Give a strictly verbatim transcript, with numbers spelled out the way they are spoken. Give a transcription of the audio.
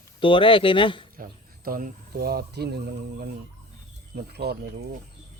ตัวแรกเลยนะ ครับ ตอนตัวที่หนึ่งมันมันมันคลอดไม่รู้